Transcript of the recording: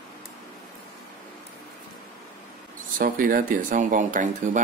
Sau khi đã tỉa xong vòng cánh thứ ba.